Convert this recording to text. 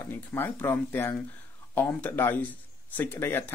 នាងខ្មៅ ព្រមទាំងអមទៅដោយសេចក្តីអត្ថ